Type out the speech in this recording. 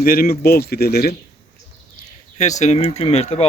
Verimi bol fidelerin her sene mümkün mertebe.